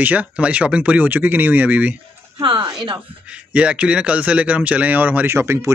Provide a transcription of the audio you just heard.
ईशा, तुम्हारी शॉपिंग पूरी हो चुकी कि नहीं हुई अभी भी? हाँ, इनफ। ये एक्चुअली ना कल से लेकर हम चले हैं और हमारी शॉपिंग पूरी।